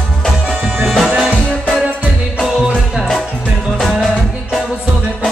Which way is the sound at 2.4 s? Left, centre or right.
Centre.